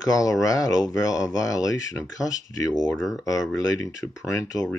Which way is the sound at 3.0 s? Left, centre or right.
Centre.